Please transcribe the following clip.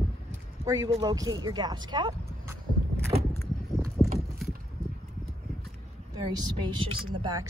where you will locate your gas cap. Very spacious in the back